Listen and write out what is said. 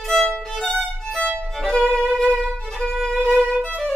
(no speech)